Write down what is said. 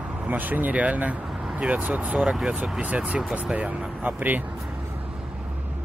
В машине реально 940-950 сил постоянно. А при